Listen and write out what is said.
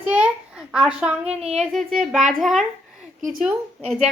আর সঙ্গে নিয়ে এসেছে বাজার কিছু।